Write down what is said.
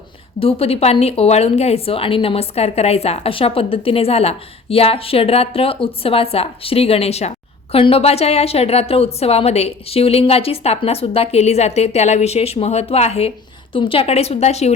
धूपदीपांनी ओवाळून घ्यायचं आणि नमस्कार करायचा. अशा पद्धतीने झाला या षडरात्र उत्सवाचा श्री गणेशा. खंडोबाच्या या षडरात्र उत्सवामध्ये शिवलिंगाची स्थापनासुद्धा केली जाते, त्याला विशेष महत्त्व आहे. तुमच्याकडे सुद्धा.